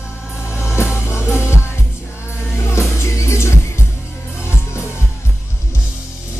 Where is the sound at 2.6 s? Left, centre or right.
Left.